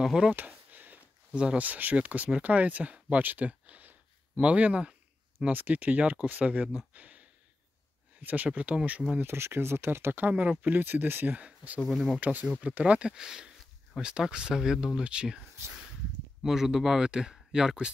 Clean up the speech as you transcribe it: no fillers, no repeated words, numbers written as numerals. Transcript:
Город. Зараз швидко смеркається. Бачите, малина, наскільки ярко все видно. І це ще при тому, що в мене трошки затерта камера в пилюці десь є, особо не мав часу його протирати. Ось так все видно вночі. Можу додати яркость.